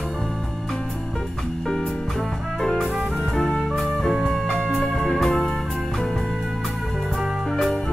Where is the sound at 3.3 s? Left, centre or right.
Centre.